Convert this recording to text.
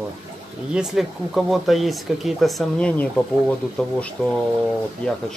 Если у кого-то есть какие-то сомнения по поводу того, что вот я хочу